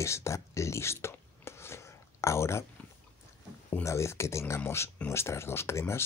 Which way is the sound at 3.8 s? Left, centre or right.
Left.